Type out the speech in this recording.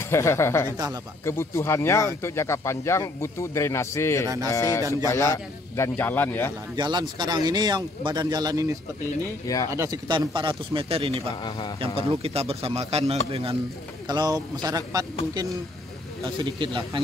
Pemerintah lah Pak. Kebutuhannya untuk jangka panjang butuh drainase, dan jalan. Dan jalan ya. Jalan sekarang ini yang badan jalan ini seperti ini, ya, ada sekitar 400 meter ini Pak. Yang perlu kita bersamakan dengan, kalau masyarakat mungkin sedikit lah.